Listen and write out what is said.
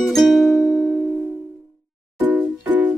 (no speech)